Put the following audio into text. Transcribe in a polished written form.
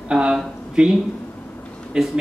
Dream is.